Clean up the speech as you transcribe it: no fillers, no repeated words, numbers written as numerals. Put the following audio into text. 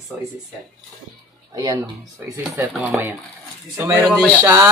So, isi-set. Ayan o. So, isi-set mamaya. So, meron din siya.